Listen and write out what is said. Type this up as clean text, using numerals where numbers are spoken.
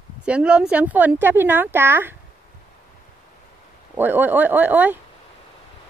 เสียงลมเสียงฝนจ้าพี่น้องจ๋า โอ้ยโอ้ยโอ้ยโอ้ยโอ้ย